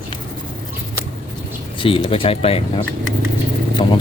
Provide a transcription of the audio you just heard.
ฉีดแล้วก็ใช้แปรงนะครับ ทำความ